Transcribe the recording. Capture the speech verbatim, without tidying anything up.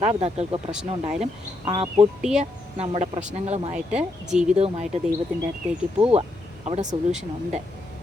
മാതാപിതാക്കൾക്കോ പ്രശ്നം ഉണ്ടായാലും ആ പൊട്ടിയ നമ്മുടെ പ്രശ്നങ്ങളുമായിട്ട്, ജീവിതവുമായിട്ട് ദൈവത്തിന്റെ അടുത്തേക്ക് പോവുക. അവിടെ സൊല്യൂഷനുണ്ട്.